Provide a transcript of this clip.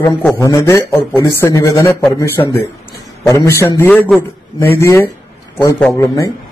को होने दे और पुलिस से निवेदन है परमिशन दे। परमिशन दिए गुड, नहीं दिए कोई प्रॉब्लम नहीं।